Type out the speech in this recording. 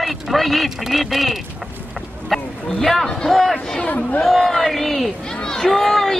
Твої сліди. Я хочу волі. Чуєш?